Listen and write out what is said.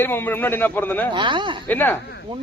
தெரியுமா முன்னாடி என்ன பிறந்தேன்னு? என்ன?